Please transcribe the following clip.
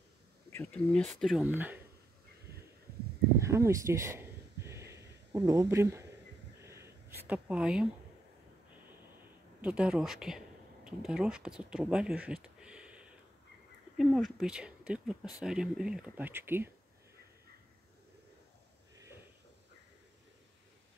Что-то мне стрёмно. А мы здесь удобрим, вскопаем до дорожки. Тут дорожка, тут труба лежит. И, может быть, тыквы посадим или кабачки.